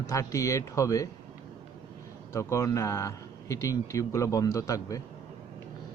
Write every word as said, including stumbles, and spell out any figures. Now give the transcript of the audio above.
Thirty eight হবে তখন heating টিউবগুলো বন্ধ থাকবে।